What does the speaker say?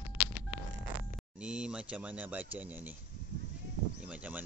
Ni macam mana bacanya ni? Ni macam mana?